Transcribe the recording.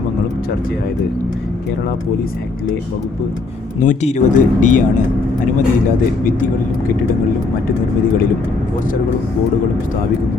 നിയമങ്ങളും ചർച്ചയായത്. കേരള പോലീസ് ആക്ടിലെ വകുപ്പ് 120D ആണ് അനുമതിയില്ലാതെ ഭിത്തികളിലും കെട്ടിടങ്ങളിലും മറ്റ് നിർമിതികളിലും പോസ്റ്ററുകളും ബോർഡുകളും സ്ഥാപിക്കുന്നതിനും.